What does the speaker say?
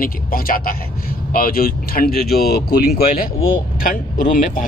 पहुंचाता है और जो ठंड जो कूलिंग कॉइल है वो ठंड रूम में पहुंच।